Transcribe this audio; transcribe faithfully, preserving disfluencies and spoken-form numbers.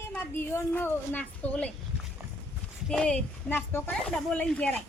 મારા દિયોરનો નાસ્તો લઈ, તે નાસ્તો કરે ને ડબ્બો લઈને ઘેર.